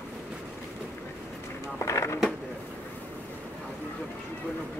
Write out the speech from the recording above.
Nan kapwungki de, ahpw se kusupene.